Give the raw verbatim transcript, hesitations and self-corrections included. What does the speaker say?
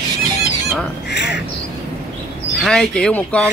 Đó. hai triệu một con.